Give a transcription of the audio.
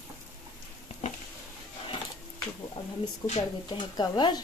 तो अब हम इसको कर देते हैं कवर।